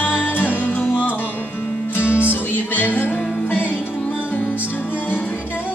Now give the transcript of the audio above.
Of the wall, so you better make the most of every day.